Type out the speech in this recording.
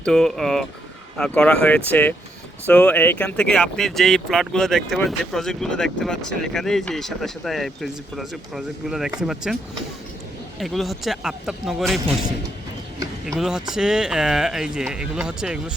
তো করা হয়েছে। সো এইখান থেকে আপনি যেই প্লটগুলো দেখতে পাচ্ছেন, যে প্রজেক্টগুলো দেখতে পাচ্ছেন এখানে, এই যে সাদা সাদা এই প্রজেক্টগুলো দেখতে পাচ্ছেন, এগুলো হচ্ছে আফতাবনগরেই পড়ছে। এগুলো হচ্ছে এই যে এগুলো হচ্ছে, এগুলো।